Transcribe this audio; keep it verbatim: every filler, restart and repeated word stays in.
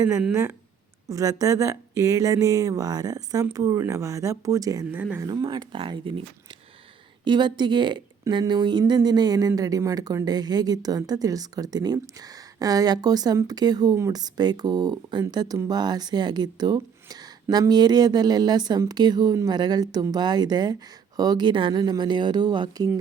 ನನ್ನ ವ್ರತದ ಏಳನೇ ವಾರ ಸಂಪೂರ್ಣವಾದ ಪೂಜೆಯನ್ನು ನಾನು ಮಾಡ್ತಾ ಇದ್ದೀನಿ. ಇವತ್ತಿಗೆ ನಾನು ಹಿಂದಿನ ದಿನ ಏನೇನು ರೆಡಿ ಮಾಡಿಕೊಂಡೆ, ಹೇಗಿತ್ತು ಅಂತ ತಿಳಿಸ್ಕೊಡ್ತೀನಿ. ಯಾಕೋ ಸಂಪಿಗೆ ಹೂವು ಮುಡಿಸ್ಬೇಕು ಅಂತ ತುಂಬ ಆಸೆ ಆಗಿತ್ತು. ನಮ್ಮ ಏರಿಯಾದಲ್ಲೆಲ್ಲ ಸಂಪಿಗೆ ಹೂವಿನ ಮರಗಳು ತುಂಬ ಇದೆ. ಹೋಗಿ ನಾನು ನಮ್ಮ ಮನೆಯವರು ವಾಕಿಂಗ್.